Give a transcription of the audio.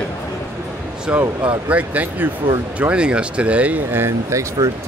So, Greg, thank you for joining us today, and thanks for